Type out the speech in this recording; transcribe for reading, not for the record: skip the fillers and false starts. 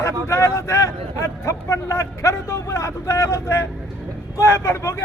હાથ ઉઠાયેલો છે. આ 56 લાખ ખેડૂતો ઉપર હાથ ઉઠાયેલો છે. કોઈ પણ ભોગે.